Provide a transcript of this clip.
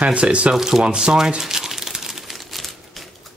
Handset itself to one side.